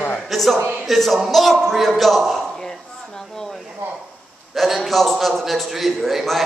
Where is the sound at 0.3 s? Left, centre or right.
Centre.